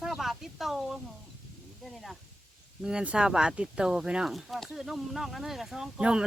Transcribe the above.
20 บาทติดโต เดี๋ยวนี้นะ มีเงิน20 บาทติดโตพี่น้อง ว่าซื้อนมน้องอันเนยกับซอง นม